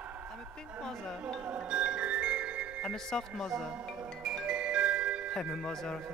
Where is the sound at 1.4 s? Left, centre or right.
Right.